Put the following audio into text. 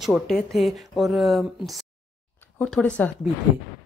छोटे थे और थोड़े सख्त भी थे।